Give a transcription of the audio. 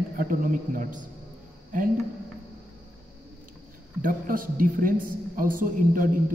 Autonomic nerves. And ductus deferens also entered into